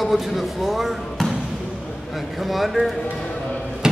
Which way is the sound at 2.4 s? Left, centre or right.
Centre.